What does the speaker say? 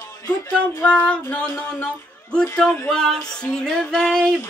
Goûtons voir, non, non, non, goûtons voir si le vin est bon.